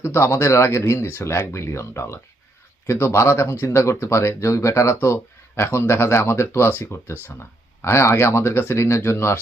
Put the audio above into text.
কিন্তু আমাদের এর আগে ঋণ দিয়েছিল $1 বিলিয়ন, কিন্তু ভারত এখন চিন্তা করতে পারে যে ওই বেটারা তো এখন দেখা যায় আমাদের তোয়াসি করতেছে না, হ্যাঁ আগে আমাদের কাছে ঋণের জন্য।